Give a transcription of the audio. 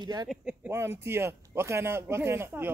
That? What I'm here? What kind of, yo?